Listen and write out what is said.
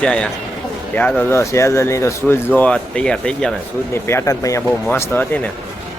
અહીંયા ત્યાં તો જો સેજલની તો શૂઝ જોવા તૈયાર થઈ ગયા ને. શૂઝની પેટર્ન પણ અહીંયા બહુ મસ્ત હતી ને.